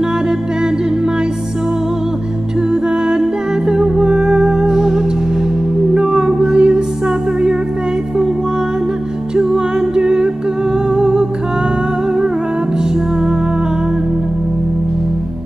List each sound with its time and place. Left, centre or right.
2.7 s music: centre
9.3 s music: centre